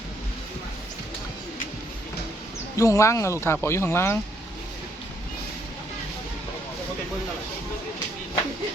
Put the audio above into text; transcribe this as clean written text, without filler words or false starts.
อยู่ข้างล่างนะลูกทาพออยู่ข้างล่าง